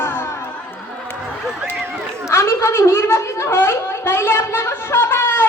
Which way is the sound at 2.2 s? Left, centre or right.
Left.